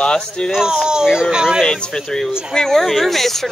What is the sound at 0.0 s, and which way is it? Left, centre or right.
Speech, left.